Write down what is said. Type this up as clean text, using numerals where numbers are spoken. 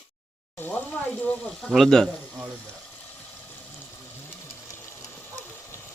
હળદર. હળદર.